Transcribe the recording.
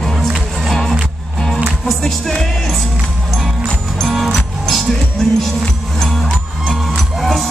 Was nicht steht, steht nicht. Was